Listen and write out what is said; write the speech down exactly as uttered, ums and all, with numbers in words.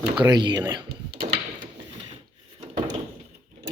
України.